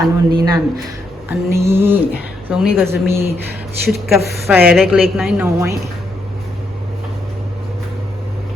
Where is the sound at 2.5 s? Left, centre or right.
Centre.